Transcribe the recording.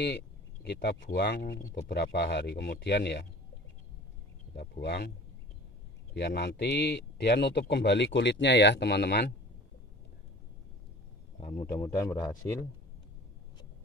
Kita buang beberapa hari kemudian ya. Kita buang biar nanti dia nutup kembali kulitnya ya teman-teman. Nah, mudah-mudahan berhasil.